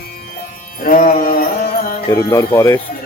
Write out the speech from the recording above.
हे वृंदावन फॉरेस्ट.